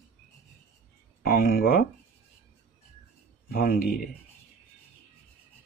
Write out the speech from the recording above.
অংগ ভংগীৰে।